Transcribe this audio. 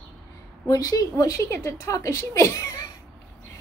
When she get to talking, she be.